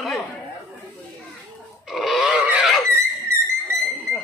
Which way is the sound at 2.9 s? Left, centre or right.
Right.